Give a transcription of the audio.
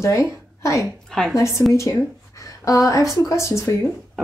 Today. Hi. Hi. Nice to meet you. I have some questions for you.